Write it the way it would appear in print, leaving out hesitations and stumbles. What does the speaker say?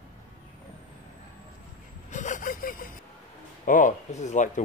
Oh, this is like the